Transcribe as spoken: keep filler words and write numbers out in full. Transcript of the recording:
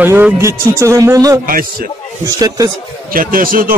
Yo'q, nechinchi so'm bo'ldi? Qaysisi? Uch kattasi. Kattasi.